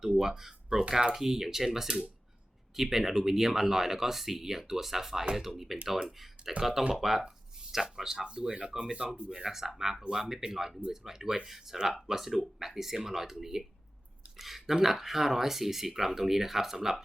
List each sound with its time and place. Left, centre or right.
0.0 s speech: centre
8.2 s speech: right
9.4 s speech: centre